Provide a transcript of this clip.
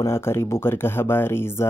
Na karibu katika habari za